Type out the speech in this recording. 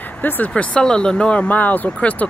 This is Priscilla Lenora Miles with Crystal.